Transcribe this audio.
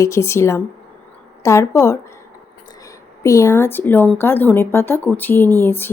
রেখেছিলাম। তারপর পেঁয়াজ, লঙ্কা, ধনেপাতা কুচিয়ে নিয়েছি।